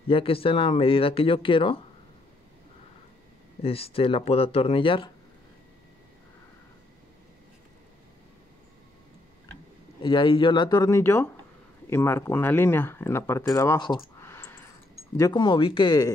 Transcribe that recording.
Ya que está en la medida que yo quiero, la puedo atornillar. Y ahí yo la atornillo y marco una línea en la parte de abajo. Yo como vi que